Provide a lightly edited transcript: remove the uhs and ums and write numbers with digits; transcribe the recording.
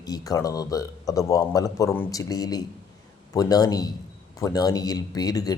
ഈ കാണുന്നത്. അഥവാ മലപ്പുറം ജില്ലയിലെ പൊന്നാനിയിൽ പേരുകേട്ട.